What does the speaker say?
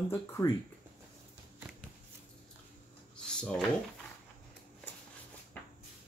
The creek. So,